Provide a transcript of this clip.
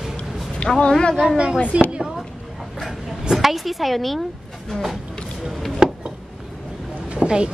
Ako, magano ko. Iced tea sa'yo, Ning? Ay.